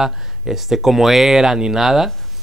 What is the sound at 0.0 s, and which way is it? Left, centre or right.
Speech, centre.